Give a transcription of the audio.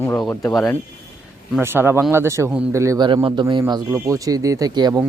সংগ্রহ করতে পারেন। আমরা সারা বাংলাদেশে হোম ডেলিভারির মাধ্যমে এই মাছগুলো পৌঁছে দিয়ে থাকি এবং।